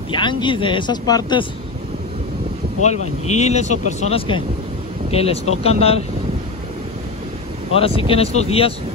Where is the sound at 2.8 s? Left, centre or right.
Centre.